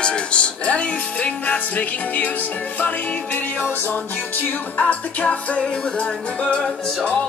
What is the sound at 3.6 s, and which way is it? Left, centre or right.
Music, left.